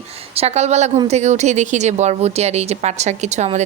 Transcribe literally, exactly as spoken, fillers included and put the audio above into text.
সকালবেলা ঘুম থেকে উঠেই দেখি যে বরবটি আর এই যে পাট শাক কিছু আমাদের।